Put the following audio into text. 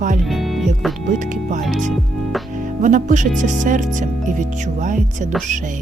Як відбитки пальців. Вона пишеться серцем і відчувається душею.